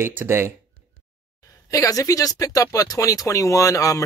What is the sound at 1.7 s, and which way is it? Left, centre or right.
Speech, left.